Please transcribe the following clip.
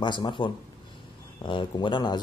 Ba smartphone. Cùng với đó là.